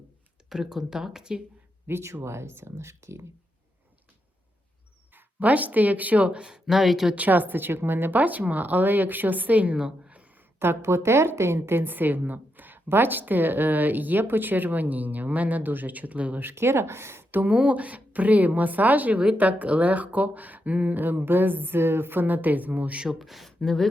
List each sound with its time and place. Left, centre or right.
0.5 s speech: centre
1.9 s speech: right
2.3 s speech: right
5.4 s a woman's voice: right
6.4 s speech: centre
7.2 s a woman's voice: right
8.1 s a woman's voice: right
9.7 s a sound: right
10.6 s a woman's voice: right
16.4 s speech: right
17.4 s a woman's voice: right
21.0 s a woman's voice: right
23.0 s speech: centre